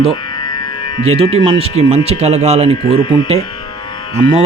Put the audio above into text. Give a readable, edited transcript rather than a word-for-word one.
ఎదుటి మనిషికి మంచి కలగాలని కోరుకుంటే అమ్మవారి.